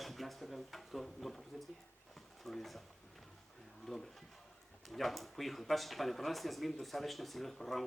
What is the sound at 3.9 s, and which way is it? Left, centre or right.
Speech, centre.